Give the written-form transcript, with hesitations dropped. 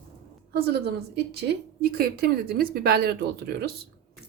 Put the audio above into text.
Hazırladığımız içi yıkayıp temizlediğimiz biberlere dolduruyoruz.